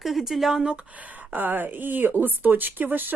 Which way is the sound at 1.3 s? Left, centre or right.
Right.